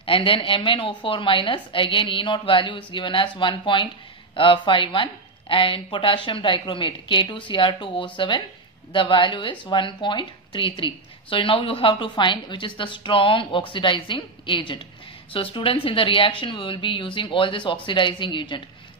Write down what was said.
And then MnO4 minus, again E0 value is given as 1.51, and potassium dichromate K2Cr2O7, the value is 1.33. So now you have to find which is the strong oxidizing agent. So students, in the reaction we will be using all this oxidizing agent.